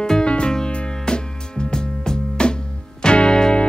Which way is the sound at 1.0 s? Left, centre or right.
Left.